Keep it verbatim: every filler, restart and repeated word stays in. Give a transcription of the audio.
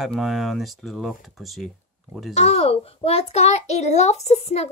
My eye on this little octopussy. What is it? Oh, well, it's got, it loves to snuggle.